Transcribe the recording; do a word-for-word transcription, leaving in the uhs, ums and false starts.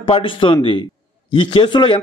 పాటిస్తోంది. ఈ కేసులో.